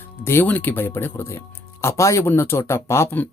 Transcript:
దేవునికి భయపడే హృదయం. అపాయం ఉన్న చోట పాపం.